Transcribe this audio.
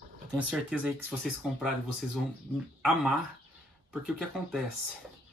Eu tenho certeza aí que se vocês comprarem, vocês vão amar, porque o que acontece?